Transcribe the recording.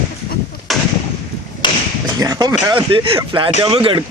ഞാൻ പ്ലാറ്റ്ഫോമിൽ.